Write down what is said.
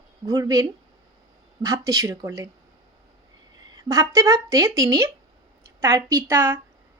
ঘুরবেন ভাবতে শুরু করলেন। ভাবতে ভাবতে তিনি তার পিতা